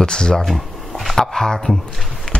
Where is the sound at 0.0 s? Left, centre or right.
Centre.